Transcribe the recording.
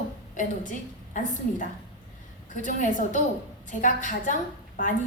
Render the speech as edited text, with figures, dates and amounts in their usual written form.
빼놓지 않습니다. 그 중에서도 제가 가장 많이